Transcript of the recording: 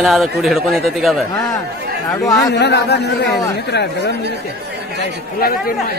ಅದು ಕೂಡಿ ಹಿಡ್ಕೊಂಡ್ ನಿಂತೈತಿ ಈಗ ಅದ.